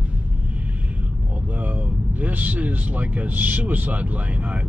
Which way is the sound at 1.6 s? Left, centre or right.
Right.